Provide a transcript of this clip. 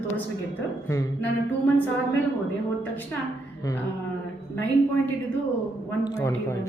ತೋರಿಸ್ಬೇಕಿತ್ತು. ನಾನು 2 ಮಂತ್ಸ್ ಆದ್ಮೇಲೆ ಹೋದೆ. ಹೋದ ತಕ್ಷಣ 9 ಪಾಯಿಂಟ್ ಇದ್ದಿದ್ದು 1 ಪಾಯಿಂಟ್.